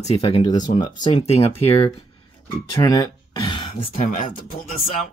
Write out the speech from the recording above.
Let's see if I can do this one up. Same thing up here. You turn it. This time I have to pull this out.